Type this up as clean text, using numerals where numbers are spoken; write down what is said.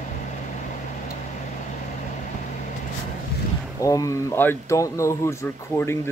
I don't know who's recording